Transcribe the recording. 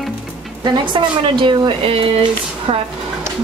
The next thing I'm going to do is prep